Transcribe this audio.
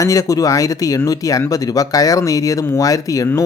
കാഞ്ഞിരക്കുരു 1850 രൂപ, കയർ നേരിയത് 3800.